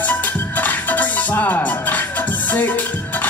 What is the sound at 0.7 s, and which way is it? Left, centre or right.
Music, left.